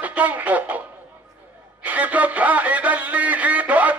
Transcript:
تنطق شفافها إذا اللي جيت.